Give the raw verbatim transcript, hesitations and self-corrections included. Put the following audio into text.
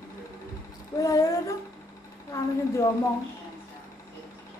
Wis ayo to. Ora sing diomong.